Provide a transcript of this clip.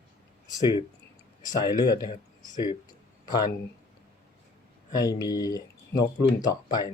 สืบ สายเลือดนะครับ สืบพันธุ์ ให้มีนกรุ่นต่อไป